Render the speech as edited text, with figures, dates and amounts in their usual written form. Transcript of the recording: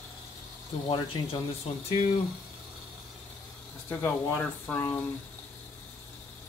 The water change on this one too. I still got water from